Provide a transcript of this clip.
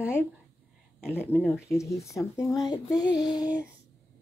And let me know if you'd eat something like this.